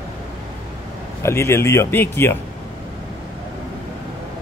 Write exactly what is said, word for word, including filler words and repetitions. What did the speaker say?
Ali, ele ali, ó. Bem aqui, ó.